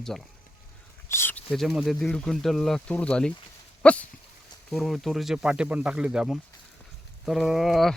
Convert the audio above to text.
झाला. त्याच्यामध्ये 1.5 क्विंटल तूर झाली. बस, तुरीचे पाटे पण टाकले होते आपण. तर.